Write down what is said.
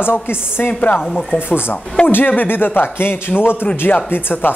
Casal que sempre arruma confusão. Um dia a bebida tá quente, no outro dia a pizza tá